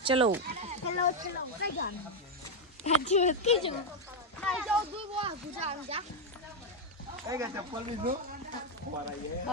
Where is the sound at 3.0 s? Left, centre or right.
Centre.